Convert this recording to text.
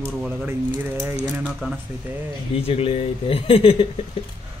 ಊರು ಒಳಗಡೆ ಹಿಂಗಿದೆ, ಏನೇನೋ ಕಾಣಿಸ್ತೈತೆ. ಬೀಜಗಳೇ ಐತೆ.